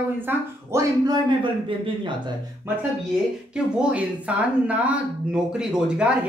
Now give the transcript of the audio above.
वो इंसान और एम्प्लॉयमेबल भी नहीं आता है। मतलब ये कि वो इंसान ना नौकरी रोजगार है।